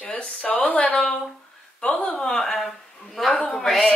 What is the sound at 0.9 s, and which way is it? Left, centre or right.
Speech, centre.